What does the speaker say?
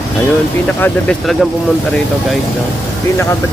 Ayun, pinaka the best talagang pumunta rito, guys, no? Pinaka